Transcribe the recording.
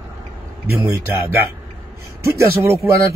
Bye mwetaaga. Tujja sobola okulwana.